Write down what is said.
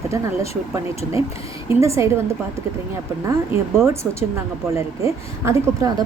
நல்லா ஷூட் பண்ணிட்டு இருந்தேன். இந்த சைடு வந்து பார்த்துக்கிட்டீங்க அப்படின்னா பேர்ட்ஸ் வச்சுருந்தாங்க போல இருக்குது. அதுக்கப்புறம் அதை.